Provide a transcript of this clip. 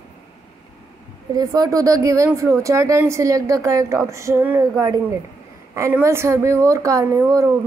Refer to the given flowchart and select the correct option regarding it. Animals: herbivore, carnivore,